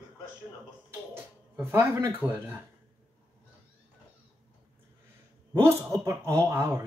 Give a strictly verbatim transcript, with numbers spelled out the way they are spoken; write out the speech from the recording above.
Question number four. For five hundred quid. Most open all hours.